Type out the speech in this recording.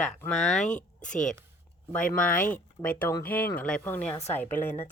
กไม้เศษ ใบไม้ใบตองแห้งอะไรพวกนี้ใส่ไปเลยนะ